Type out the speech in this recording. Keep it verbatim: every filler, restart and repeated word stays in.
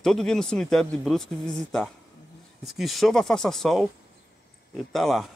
Todo dia no cemitério de Brusque visitar. Diz que chova, faça sol, ele tá lá.